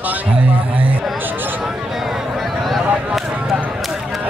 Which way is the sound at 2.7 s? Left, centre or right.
Centre.